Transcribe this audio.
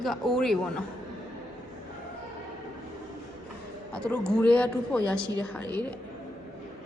ကအိုးတွေပေါ့နော်။အဲသူတို့ဂူတွေကတူးဖော်ရရှိတဲ့ဟာတွေတဲ့။